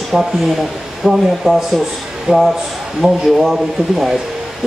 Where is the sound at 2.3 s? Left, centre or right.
Right.